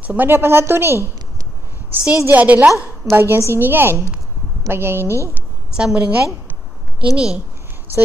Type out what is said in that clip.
So mana dapat 1 ni? Since dia adalah bahagian sini kan. Bahagian ini sama dengan ini. So